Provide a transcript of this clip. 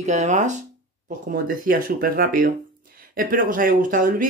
Y que además, pues como os decía, súper rápido. Espero que os haya gustado el vídeo.